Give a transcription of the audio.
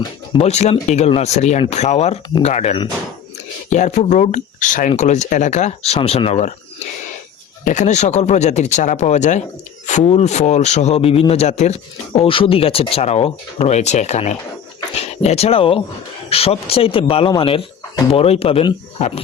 বলছিলাম Eagle Nursery and Flower Garden, Airport Road, Shaheen College এলাকা, শমশেরনগর। এখানে সকল প্রজাতির চারা পাওয়া যায়। ফুল, ফল সহ বিভিন্ন জাতের ঔষধি গাছের চারাও রয়েছে এখানে। এছাড়াও সবচাইতে ভালো মানের বড়ই পাবেন আপনি।